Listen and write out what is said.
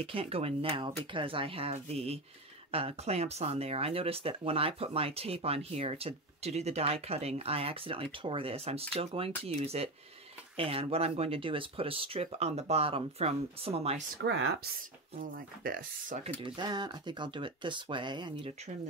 It can't go in now because I have the clamps on there. I noticed that when I put my tape on here to do the die cutting, I accidentally tore this. I'm still going to use it. And what I'm going to do is put a strip on the bottom from some of my scraps like this. So I could do that. I think I'll do it this way. I need to trim